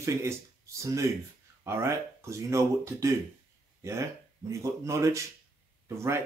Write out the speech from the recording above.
Is smooth, all right? Because you know what to do, yeah? When you got knowledge, the right